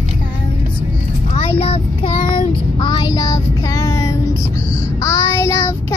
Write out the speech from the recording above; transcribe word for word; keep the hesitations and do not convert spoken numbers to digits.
Cones. I love cones. I love cones. I love cones.